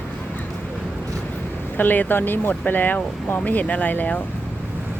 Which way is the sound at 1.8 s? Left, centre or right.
Left.